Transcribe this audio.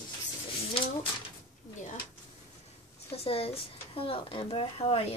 This is a note. Yeah. So it says, "Hello Amber, how are you?